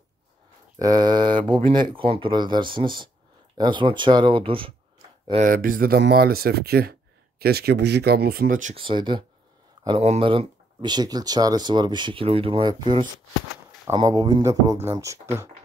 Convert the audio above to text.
Bobini kontrol edersiniz. En son çare odur. Bizde de maalesef ki keşke buji kablosunda çıksaydı. Hani onların bir şekil çaresi var. Bir şekilde uydurma yapıyoruz. Ama bobinde problem çıktı.